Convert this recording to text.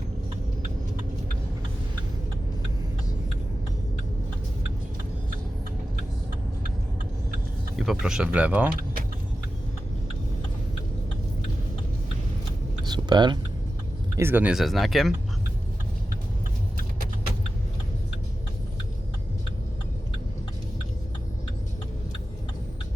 I poproszę w lewo. Super. I zgodnie ze znakiem.